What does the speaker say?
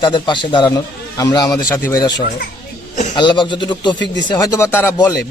তাদের পাশে দাঁড়ানোর, আমরা আমাদের সাথী ভাইরা সহ আল্লাহ পাক যতটুকু তৌফিক দিছে, হয়তোবা তারা বলে।